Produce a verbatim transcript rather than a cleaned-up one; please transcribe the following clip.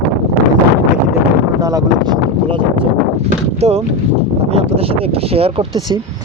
এই যে আমি দেখি দেখি ডালাগুলো কি সুন্দর খোলা যাচ্ছে। তো আমি আপনাদের সাথে একটু শেয়ার করতেছি।